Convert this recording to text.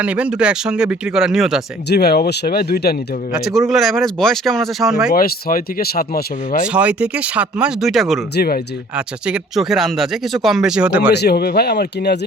নেবেন, দুটো একসঙ্গে বিক্রি করার নিয়ত আছে? জি ভাই, অবশ্যই ভাই, দুইটা নিতে হবে ভাই। আচ্ছা, গরুগুলোর এভারেজ বয়স কেমন আছে শাওন ভাই? বয়স 6 থেকে 7 মাস হবে ভাই। 6 থেকে 7 মাস দুইটা গরুর। জি ভাই, জি। আচ্ছা, চোখের আন্দাজে কিছু কম বেশি হতে পারে। কম বেশি হবে ভাই, আমার কিনা।